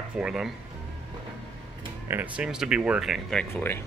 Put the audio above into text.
For them, and it seems to be working, thankfully.